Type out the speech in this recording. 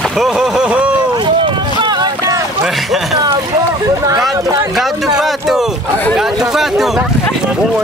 Ho, ho, ho, ho. Ngatu kwato, ngatu kwato.